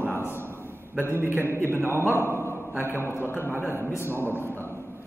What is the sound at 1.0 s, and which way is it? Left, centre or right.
A man's voice, right.